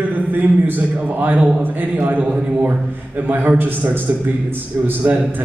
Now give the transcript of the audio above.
The theme music of Idol, of any idol anymore, and my heart just starts to beat. It was that intense.